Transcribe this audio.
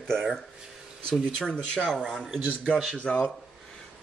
There. So when you turn the shower on, it just gushes out.